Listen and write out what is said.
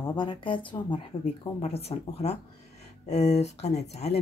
وبركاته. مرحبا بكم مرة أخرى في قناة عالم.